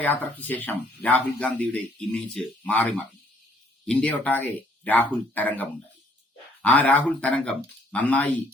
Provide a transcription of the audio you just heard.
യാത്രയ്ക്ക് ശേഷം രാഹുൽ ഗാന്ധിയുടെ ഇമേജ് മാറിമറിഞ്ഞു. ഇന്ത്യയൊട്ടാകെ രാഹുൽ തരംഗമുണ്ടായി. ആ രാഹുൽ തരംഗം നന്നായി.